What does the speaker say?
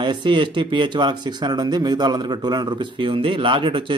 SC, ST, pH వాళ్ళకి 600 ఉంది. మిగతా వాళ్ళందరికీ 200 రూపీస్ ఫీ ఉంది. లాస్ట్ డేట్ వచ్చేసి.